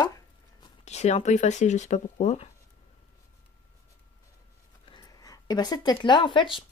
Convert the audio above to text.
Qui s'est un peu effacée, je sais pas pourquoi. Et bah cette tête-là, en fait, je